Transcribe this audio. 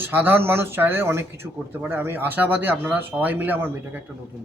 সাধারণ মানুষ চাইলে অনেক কিছু করতে পারে। আমি আশাবাদী আপনারা সবাই মিলে আমার মেয়েটাকে একটা নতুন।